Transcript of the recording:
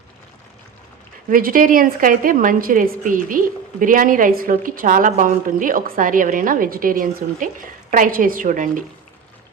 వెజిటేరియన్స్కి అయితే మంచి రెసిపీ ఇది. బిర్యానీ రైస్లోకి చాలా బాగుంటుంది. ఒకసారి ఎవరైనా వెజిటేరియన్స్ ఉంటే ట్రై చేసి చూడండి.